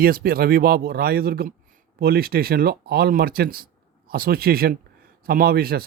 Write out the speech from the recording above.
DSP Ravibabu Rayadurgam police స్టేషన్లో all merchants association సమావేశ.